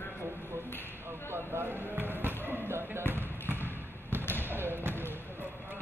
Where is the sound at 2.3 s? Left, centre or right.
Right.